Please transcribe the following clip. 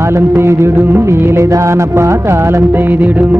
காலம் செய்திடும் லீலைதானப்பா, காலம் செய்திடும்.